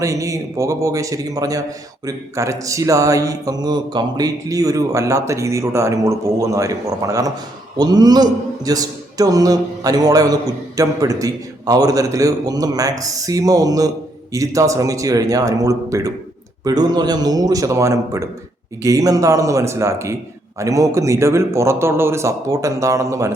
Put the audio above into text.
ഇനി പോകെ പോകെ ശരിക്കും പറഞ്ഞാൽ ഒരു കരച്ചിലായി അങ്ങ് കംപ്ലീറ്റ്ലി ഒരു വല്ലാത്ത രീതിയിലോട്ട് അനുമോൾ പോകുമെന്ന കാര്യം ഉറപ്പാണ്. കാരണം ഒന്ന് ജസ്റ്റ് ഒന്ന് അനുമോളെ ഒന്ന് കുറ്റപ്പെടുത്തി ആ ഒരു തരത്തിൽ ഒന്ന് മാക്സിമം ഒന്ന് ഇരുത്താൻ ശ്രമിച്ചു കഴിഞ്ഞാൽ അനുമോൾ പെടും. പെടുമെന്ന് പറഞ്ഞാൽ 100% പെടും. ഈ ഗെയിം എന്താണെന്ന് മനസ്സിലാക്കി അനുമോക്ക് നിലവിൽ പുറത്തുള്ള ഒരു സപ്പോർട്ട് എന്താണെന്ന്.